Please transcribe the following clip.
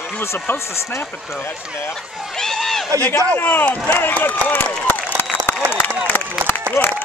He was supposed to snap it, though. That snap. And they got him! Very good play. Good.